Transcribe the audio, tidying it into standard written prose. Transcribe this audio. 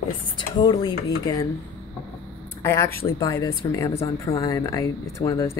This is totally vegan. I actually buy this from Amazon Prime. It's one of those